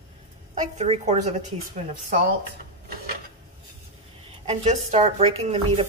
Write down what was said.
Like 3/4 of a teaspoon of salt. And just start breaking the meat